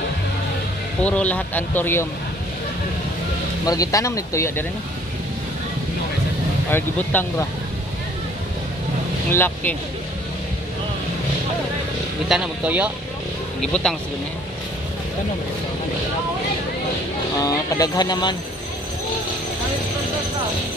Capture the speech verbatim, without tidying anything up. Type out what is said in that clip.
Puro lahat anthurium. Margitanam nagtuyo diri no? Or gibutang ra. Ang laki. Gitanam og tuyo. Gibutang siguro niya. Ah, kadaghan naman.